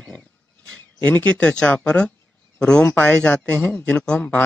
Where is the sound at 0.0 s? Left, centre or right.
Left.